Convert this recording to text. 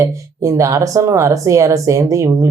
இந்த அரசனும் அரசியாரும் சேர்ந்து இவங்களுக்கு.